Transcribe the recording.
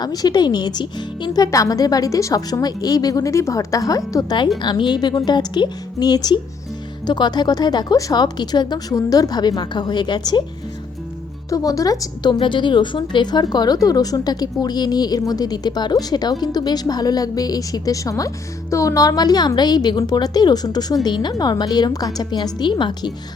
আমি সেটাই নিয়েছি। ইনফ্যাক্ট আমাদের বাড়িতে সবসময় এই বেগুনেরই ভর্তা হয়, তো তাই আমি এই বেগুনটা আজকে নিয়েছি। তো কথায় কথায় দেখো সব কিছু একদম সুন্দরভাবে মাখা হয়ে গেছে। তো বন্ধুরা, তোমরা যদি রসুন প্রেফার করো তো রসুনটাকে পুড়িয়ে নিয়ে এর মধ্যে দিতে পারো, সেটাও কিন্তু বেশ ভালো লাগবে এই শীতের সময়। তো নর্মালি আমরা এই বেগুন পোড়াতে রসুন টসুন দিই না, নর্মালি এরকম কাঁচা পেঁয়াজ দিয়েই মাখি।